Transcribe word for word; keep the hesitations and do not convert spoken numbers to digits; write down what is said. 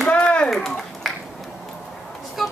Bag.